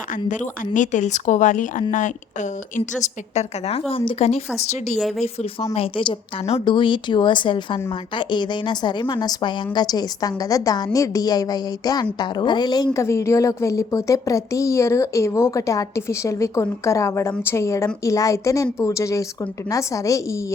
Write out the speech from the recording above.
అందరూ అన్నీ తెలుసుకోవాలి అన్న ఇంట్రెస్ట్ పెట్టారు కదా. సో అందుకని first DIY full form అయితే చెప్తాను. Do it your self అనమాట. ఏదైనా సరే మనం స్వయంగా చేస్తాం కదా, దాన్ని డిఐవై అయితే అంటారు. సరేలే, ఇంకా వీడియోలోకి వెళ్ళిపోతే ప్రతి ఇయర్ ఏవో ఒకటి ఆర్టిఫిషియల్వి కొనుక్క రావడం చేయడం, ఇలా అయితే నేను పూజ చేసుకుంటున్నా. సరే, ఈ